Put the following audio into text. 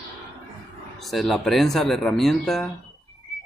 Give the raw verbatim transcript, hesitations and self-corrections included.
Esta es la prensa, la herramienta.